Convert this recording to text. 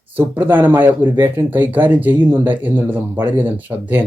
സുപ്രധാനമായ ഒരു വേഷം കൈകാര്യം ചെയ്യുന്നുണ്ട് എന്നുള്ളതും വളരെയധികം ശ്രദ്ധേയം.